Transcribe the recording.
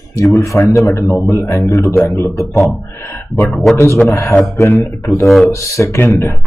You will find them at a normal angle to the angle of the palm. But what is going to happen to the second